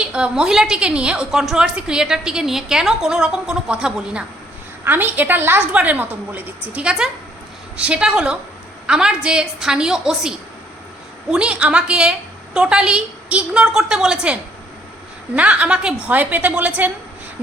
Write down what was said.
মহিলাটিকে নিয়ে, ওই কন্ট্রোভার্সি ক্রিয়েটারটিকে নিয়ে কেন কোনো রকম কোনো কথা বলি না, আমি এটা লাস্টবারের মতন বলে দিচ্ছি, ঠিক আছে? সেটা হলো, আমার যে স্থানীয় ওসি, উনি আমাকে টোটালি ইগনোর করতে বলেছেন, না আমাকে ভয় পেতে বলেছেন।